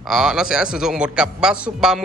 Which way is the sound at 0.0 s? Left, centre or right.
Centre.